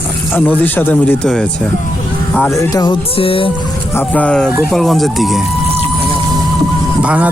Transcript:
নদীর সাথে মিলিত হয়েছে। আর এটা হচ্ছে আপনার গোপালগঞ্জের দিকে ভাঙা।